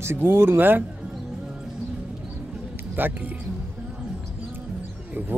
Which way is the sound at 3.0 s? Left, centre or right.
Right.